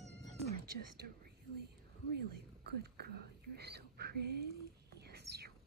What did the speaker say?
You are just a really, really good girl. You're so pretty. Yes, you